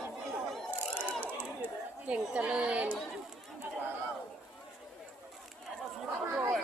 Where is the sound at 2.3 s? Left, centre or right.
Centre.